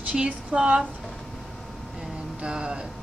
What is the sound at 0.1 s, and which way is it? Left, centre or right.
Speech, centre.